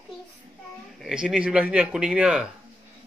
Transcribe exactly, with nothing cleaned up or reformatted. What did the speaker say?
Eh, sini sebelah sini yang kuning ni ah.